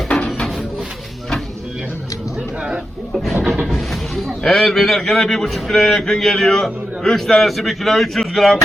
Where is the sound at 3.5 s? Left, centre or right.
Centre.